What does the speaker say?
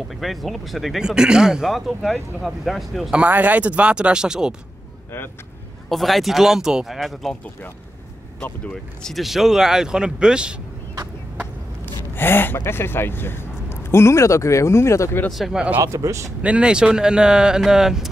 Ik weet het 100%. Ik denk dat hij daar het water op rijdt en dan gaat hij daar stilstaan. Ah, maar hij rijdt het water daar straks op. Of rijdt hij het land op? Hij rijdt het land op, ja. Dat bedoel ik. Het ziet er zo raar uit. Gewoon een bus. Hè? Maar echt geen geintje. Hoe noem je dat ook alweer? Hoe noem je dat ook alweer? Dat zeg maar als Waterbus? Nee, nee, nee. Zo'n een.